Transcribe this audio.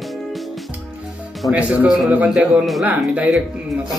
Message गर्नु होला, contact गर्नु होला, हामी डाइरेक्ट।